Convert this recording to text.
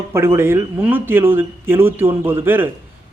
படுகொலையில் 379 பேர்.